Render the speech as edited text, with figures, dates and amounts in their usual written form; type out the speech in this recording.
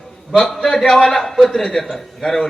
भक्त देवाला पत्र देतात घरावर.